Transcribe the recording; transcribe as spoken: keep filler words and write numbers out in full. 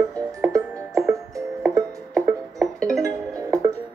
(no speech)